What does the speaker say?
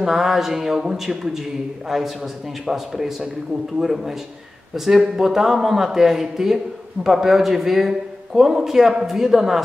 Algum tipo de, aí se você tem espaço para isso, agricultura, mas você botar a mão na terra e ter um papel de ver como que a vida na